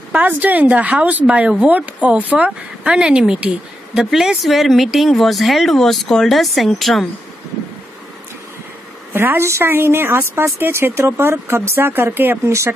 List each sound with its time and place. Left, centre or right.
0.1 s a woman's voice: right; by 7.1 s centre
9.1 s speech: right
12.4 s speech: right